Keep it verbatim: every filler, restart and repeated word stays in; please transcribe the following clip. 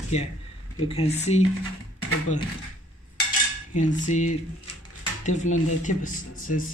Yeah, you can see open. You can see different tips. This.